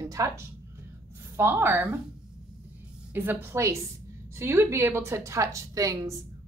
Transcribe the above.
Touch. Farm is a place. So you would be able to touch things.